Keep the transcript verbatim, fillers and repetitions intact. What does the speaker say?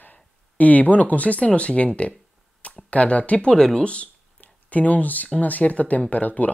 Y bueno, consiste en lo siguiente. Cada tipo de luz tiene un, una cierta temperatura.